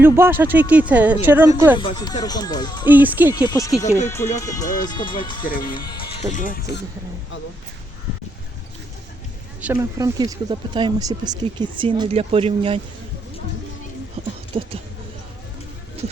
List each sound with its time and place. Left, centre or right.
0.0 s a woman's voice: centre
1.8 s speech: centre
2.8 s a woman's voice: centre
3.3 s speech: centre
5.5 s speech: left
5.7 s music: centre
6.3 s speech: left
9.6 s speech: centre
10.2 s speech: centre
14.2 s a sound: right
14.5 s speech: right